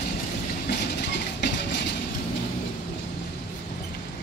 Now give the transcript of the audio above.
(no speech)